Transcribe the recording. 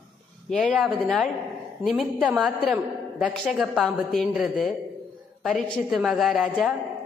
ஏழாவது நாள் நிமித்த மாத்திரம் தக்ஷக பாம்பு தீன்றது. பரீட்சித்து மகாராஜா.